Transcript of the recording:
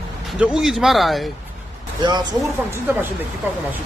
이제 우기지 마라. 야, 소보루빵 진짜 맛있네. 김밥도 맛있고.